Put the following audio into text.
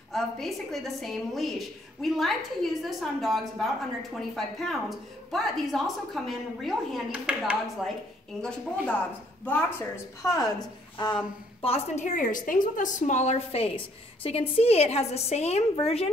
of basically the same leash. We like to use this on dogs about under 25 pounds, but these also come in real handy for dogs like English Bulldogs, Boxers, Pugs, Boston Terriers, things with a smaller face. So you can see it has the same version.